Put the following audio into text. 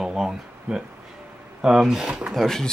Along, but that should.